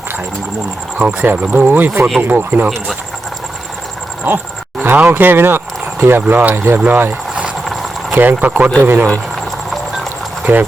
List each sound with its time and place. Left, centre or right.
0.9 s speech: right
4.3 s speech: right
10.4 s speech: right